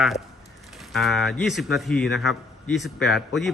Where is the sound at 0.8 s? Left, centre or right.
Centre.